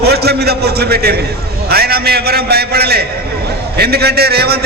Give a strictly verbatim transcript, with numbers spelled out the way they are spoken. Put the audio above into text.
పోస్టుల మీద పోస్టులు పెట్టారు. ఆయన మేము ఎవరం భయపడలే. ఎందుకంటే రేవంత్.